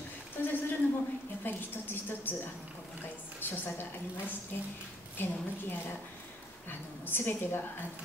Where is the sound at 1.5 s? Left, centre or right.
Left.